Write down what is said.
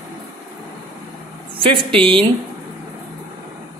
15.